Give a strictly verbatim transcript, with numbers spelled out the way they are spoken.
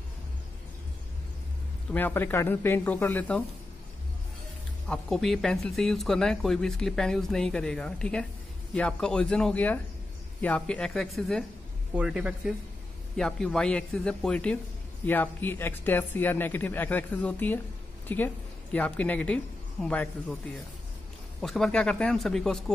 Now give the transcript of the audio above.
तो मैं यहाँ पर एक Cartesian plane draw कर लेता हूँ। आपको भी ये पेंसिल से यूज़ करना है, कोई भी इसके लिए पेन यूज़ नहीं करेगा, ठीक है। ये आपका ओरिजिन हो गया, ये आपकी एक्स एक्सिस है पॉजिटिव एक्सिस, ये आपकी वाई एक्सिस है पॉजिटिव, ये आपकी एक्स डैश या negative x axis होती है, ठीक है, ये आपकी negative Y axis होती है। उसके बाद क्या करते हैं, हम सभी को उसको।